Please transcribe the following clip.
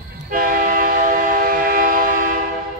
(no speech)